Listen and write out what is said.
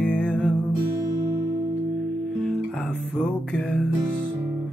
I focus.